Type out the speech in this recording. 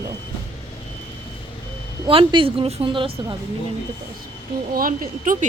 One পিসগুলো সুন্দর আছে ভাবি, নিয়ে নিতে পারো। 2 1 2 পিস।